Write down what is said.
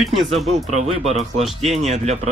Чуть не забыл про выбор охлаждения для